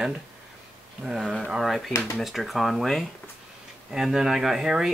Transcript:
R.I.P. Mr. Conway. And then I got Harry.